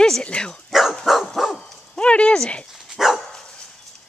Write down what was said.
Is it, Lou? What is it?